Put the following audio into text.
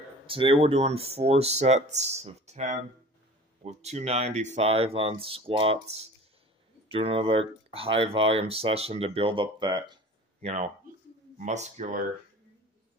Today we're doing 4 sets of 10 with 295 on squats. Doing another high volume session to build up that, muscular.